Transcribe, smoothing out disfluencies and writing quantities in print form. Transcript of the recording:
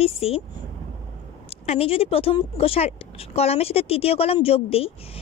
C. আমি যদি প্রথম কলামের সাথে তৃতীয় কলাম যোগ দিই।